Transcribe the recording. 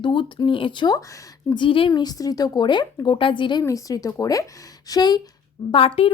দুধ নিয়েছো জিরে মিশ্রিত করে, গোটা জিরে মিশ্রিত করে, সেই বাটির।